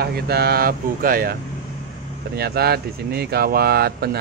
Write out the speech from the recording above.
Kita buka ya. Ternyata di sini kawat.